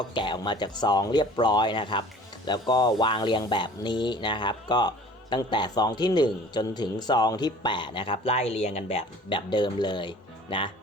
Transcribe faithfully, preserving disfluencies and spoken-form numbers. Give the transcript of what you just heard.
แกะออกมาจากซองเรียบร้อยนะครับ แล้วก็วางเรียงแบบนี้นะครับ ก็ตั้งแต่ซองที่ หนึ่ง จนถึงซองที่ แปด นะครับ ไล่เรียงกันแบบแบบเดิมเลยนะ